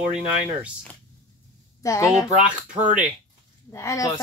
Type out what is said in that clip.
49ers. Go Brock Purdy. The NFL.